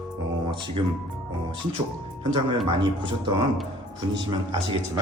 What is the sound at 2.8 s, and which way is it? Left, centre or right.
Speech, centre.